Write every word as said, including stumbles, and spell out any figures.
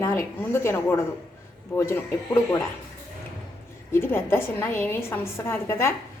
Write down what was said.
తినాలి, ముందు తినకూడదు భోజనం ఎప్పుడు కూడా. ఇది పెద్ద చిన్న ఏమీ సమస్య కాదు కదా.